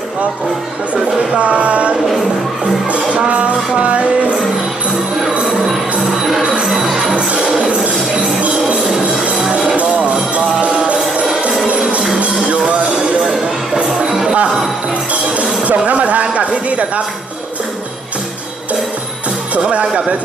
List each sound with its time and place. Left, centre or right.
1.3 s music: right
3.3 s music: right
6.7 s music: centre
8.7 s music: centre
9.8 s music: right
12.9 s music: centre
15.6 s speech: right
19.5 s speech: right